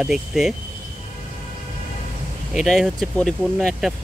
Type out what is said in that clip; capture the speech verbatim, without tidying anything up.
দেখতে। এটাই হচ্ছে পরিপূর্ণ একটা।